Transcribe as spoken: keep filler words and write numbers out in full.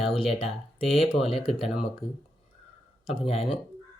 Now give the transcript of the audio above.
ഉണ്ടാവില്ല കേട്ടാ. ഇതേപോലെ കിട്ടണം നമുക്ക്. അപ്പോൾ ഞാൻ.